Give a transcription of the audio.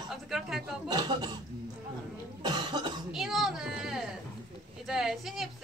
아무튼 그렇게 할 거고, 인원은 이제 신입.